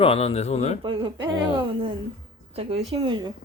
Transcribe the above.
안 왔네, 손을. 오빠 이거 빼려고 하면은 자꾸 힘을 줘.